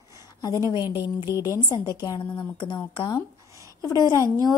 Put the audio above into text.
അതിനു വേണ്ട ഇൻഗ്രീഡിയൻസ് എന്തൊക്കെയാണെന്ന് നമുക്ക് നോക്കാം. ഇവിടെ ഒരു 500